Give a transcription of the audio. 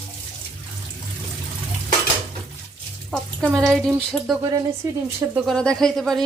Of ক্যামেরায় ডিম সেদ্ধ করে নিয়েছি, ডিম সেদ্ধ করা দেখাইতে পারি।